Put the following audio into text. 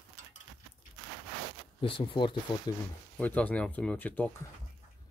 Deci sunt foarte, foarte bune. Uitați neamțul meu ce tocă.